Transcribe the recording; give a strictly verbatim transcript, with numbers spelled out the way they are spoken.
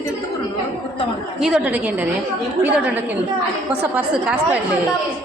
ಈ ದೊಡ್ಡ ಕೇಂದ್ರೇ, ಈ ದೊಡ್ಡ ಕೇಂದ್ರ ಹೊಸ ಪರ್ಸ್ ಕಾಸು ಪಾಡ್ಲೆ.